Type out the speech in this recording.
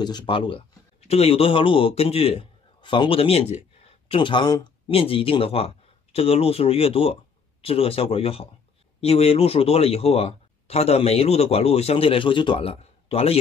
个就是8路的。这个有多少路，根据房屋的面积，正常面积一定的话，这个路数越多，制热效果越好。因为路数多了以后啊，它的每一路的管路相对来说就短了，短了以